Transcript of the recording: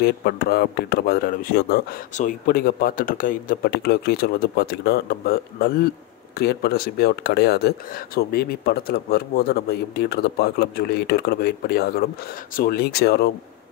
Create பண்ணுறா அப்படின்ற மாதிரியான விஷயம் தான். ஸோ இப்போ நீங்கள் பார்த்துட்ருக்க இந்த பர்டிகுலர் க்ரீச்சர் வந்து பார்த்திங்கன்னா நம்ம நல் க்ரியேட் பண்ண சிம்பியாட் கிடையாது. ஸோ மேபி படத்தில் வரும்போது நம்ம எப்படின்றத பார்க்கலாம். ஜூலை 8 வரைக்கும் நம்ம வெயிட் பண்ணி ஆகணும். ஸோ லீக்ஸ் யாரும்.